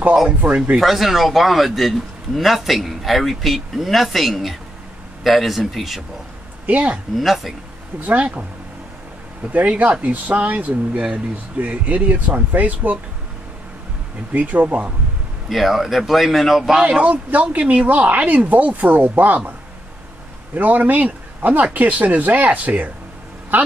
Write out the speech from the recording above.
Calling for impeachment. President Obama did nothing, I repeat, nothing that is impeachable. Yeah. Nothing. Exactly. But there you got these signs and these idiots on Facebook. Impeach Obama. Yeah, they're blaming Obama. Hey, don't get me wrong. I didn't vote for Obama. You know what I mean? I'm not kissing his ass here. I'm